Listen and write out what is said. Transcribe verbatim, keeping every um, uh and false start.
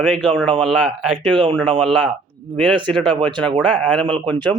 అవేక్గా ఉండడం వల్ల, యాక్టివ్గా ఉండడం వల్ల వేరే సీరోటైప్ వచ్చినా కూడా యానిమల్ కొంచెం.